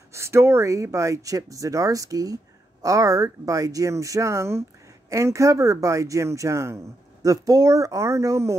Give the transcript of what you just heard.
Story by Chip Zdarsky, art by Jim Cheung, and cover by Jim Cheung. The Four Are No More.